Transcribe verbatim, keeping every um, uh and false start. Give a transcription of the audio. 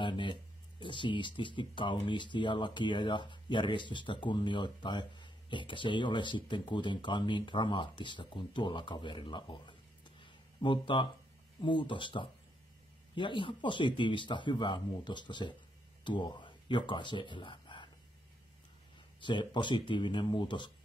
Eläneet siististi, kauniisti ja lakia ja järjestystä kunnioittaen. Ehkä se ei ole sitten kuitenkaan niin dramaattista kuin tuolla kaverilla oli. Mutta muutosta ja ihan positiivista hyvää muutosta se tuo jokaiseen elämään. Se positiivinen muutos.